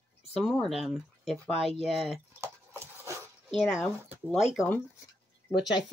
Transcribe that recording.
Some more of them if I, you know, like them, which I